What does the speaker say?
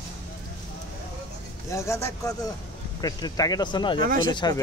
দেখা যাক কত টার্গেট আছে না যে চলে ছাড়বে।